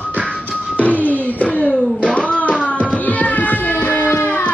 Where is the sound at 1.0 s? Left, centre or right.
Left.